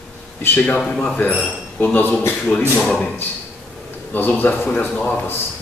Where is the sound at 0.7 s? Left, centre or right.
Centre.